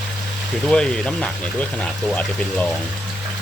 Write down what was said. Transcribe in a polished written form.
คือด้วยน้ำหนักเนี่ยด้วยขนาดตัวอาจจะเป็นรอง